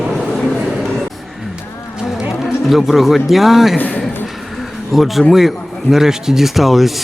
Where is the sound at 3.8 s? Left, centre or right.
Left.